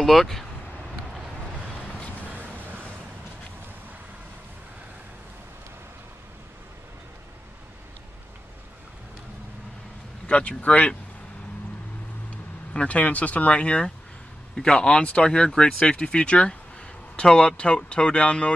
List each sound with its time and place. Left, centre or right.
0.0 s speech: centre
2.2 s a sound: right
10.2 s vehicle: left
10.6 s speech: left
12.7 s speech: left